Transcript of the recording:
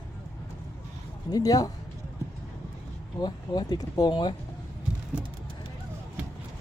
นิดเดียว โอ้ยโอ้ยติดกระโปรงเว้ย